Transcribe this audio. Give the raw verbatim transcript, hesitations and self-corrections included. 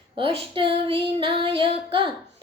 अष्टविनायका.